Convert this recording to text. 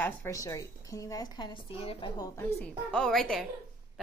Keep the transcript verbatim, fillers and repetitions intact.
That's for sure. Can you guys kind of see it if I hold? Let me see. Oh, right there.